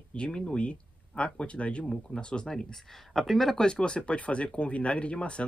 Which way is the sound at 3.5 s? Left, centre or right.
Left.